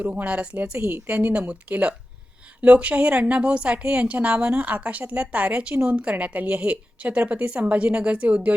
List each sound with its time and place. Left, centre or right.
0.0 s speech: right
0.8 s a woman's voice: right
1.3 s a woman's voice: right